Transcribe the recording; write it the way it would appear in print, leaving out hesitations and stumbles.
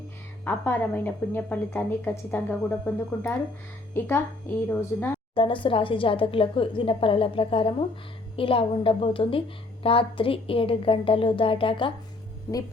అపారమైన పుణ్య ఫలితాన్ని ఖచ్చితంగా కూడా పొందుకుంటారు. ఇక ఈ రోజున ధనుసు రాశి జాతకులకు దినఫలాల ప్రకారము ఇలా ఉండబోతుంది. రాత్రి 7 గంటలు దాటాక.